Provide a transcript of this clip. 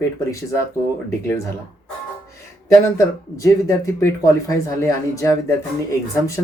पेट परीक्षेचा तो डिक्लेअर झाला. त्यानंतर जे विद्यार्थी पेट क्वालिफाय झाले आणि ज्या विद्यार्थ्यांनी एक्झाम्शन